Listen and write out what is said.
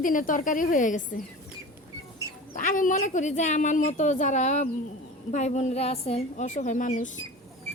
দিনের তরকারি হয়ে গেছে। তো আমি মনে করি যে আমার মতো যারা ভাই বোনেরা আছেন অসহায় মানুষ,